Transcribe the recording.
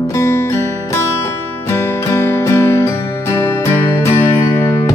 (no speech)